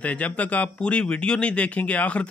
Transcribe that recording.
जब तक आप पूरी वीडियो नहीं देखेंगे आखिर।